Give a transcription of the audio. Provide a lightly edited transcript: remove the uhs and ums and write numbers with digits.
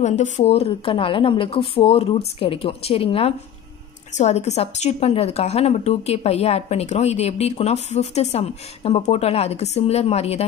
வந்து 4 இருக்கனால நம்மளுக்கு 4 ரூட்ஸ் கிடைக்கும், சரிங்களா? ஸோ அதுக்கு சப்ஸ்டியூட் பண்ணுறதுக்காக நம்ம 2k பையை ஆட் பண்ணிக்கிறோம். இது எப்படி இருக்குன்னா, ஃபிஃப்த்து சம் நம்ம போட்டோம்ல, அதுக்கு சிமிலர் மாதிரியே தான்.